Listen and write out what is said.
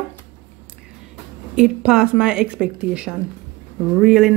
It passed my expectation. Really.